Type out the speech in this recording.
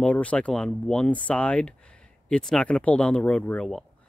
Motorcycle on one side, it's not going to pull down the road real well.